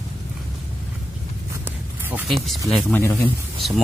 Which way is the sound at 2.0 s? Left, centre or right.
Centre.